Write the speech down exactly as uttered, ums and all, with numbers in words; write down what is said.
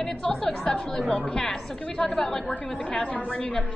And it's also exceptionally well cast. So can we talk about like working with the cast and bringing them